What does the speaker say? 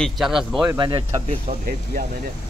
चरस बोए मैंने 2600 भेज दिया मैंने।